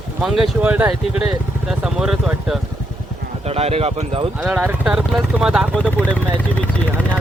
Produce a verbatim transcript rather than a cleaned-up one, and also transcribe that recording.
Mangesh world आहे तिकडे, त्या समोरच वाटतं. आता डायरेक्ट आपण जाऊ. आता डायरेक्ट टर्फलाच तुम्हाला दाखवतो पुढे मॅची बिची आणि.